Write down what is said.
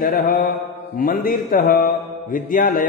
મંદિરતઃ વિદ્યાલય.